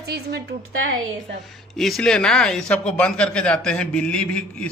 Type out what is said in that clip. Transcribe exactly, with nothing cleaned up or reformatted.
चीज में टूटता है ये सब, इसलिए ना ये सबको बंद करके जाते हैं। बिल्ली भी।